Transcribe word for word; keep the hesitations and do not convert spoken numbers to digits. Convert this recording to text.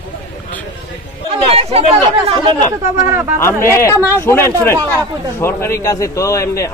শুনেন না, শুনেন না, আপনি শুনেন শুনেন, সরকারি কাজে তো এমনি।